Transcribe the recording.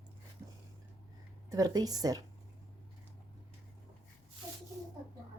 Твердий сир.